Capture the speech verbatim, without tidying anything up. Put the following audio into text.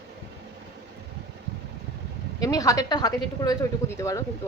এমনি হাতেরটা হাতে যেটুকু রয়েছে ওইটুকু দিতে পারো, কিন্তু।